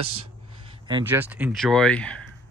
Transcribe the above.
And just enjoy.